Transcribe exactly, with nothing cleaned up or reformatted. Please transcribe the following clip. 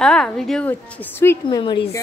হ্যাঁ, ভিডিও করছি, sweet memories.